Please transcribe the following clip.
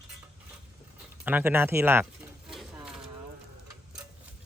อันนั้นคือหน้าที่หลัก กินข้าวเช้า